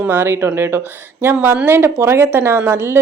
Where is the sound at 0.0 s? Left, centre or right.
Right.